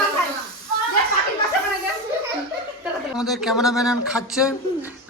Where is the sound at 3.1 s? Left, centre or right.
Centre.